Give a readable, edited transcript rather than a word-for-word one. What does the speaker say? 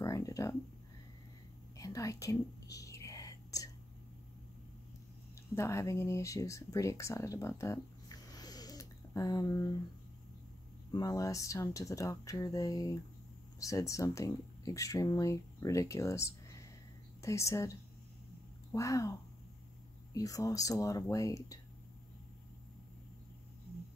Grind it up. And I can eat it without having any issues. I'm pretty excited about that. Um, my last time to the doctor, they said something extremely ridiculous. They said, wow, you've lost a lot of weight.